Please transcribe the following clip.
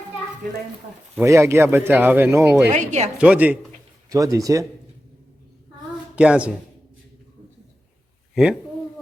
વયા ગયા બચ્ચા, હવે ન હોય. જોજી જોજી છે, ક્યાં છે? હે?